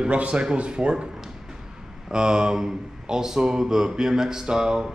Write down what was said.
Rough Cycles fork. Also the BMX style.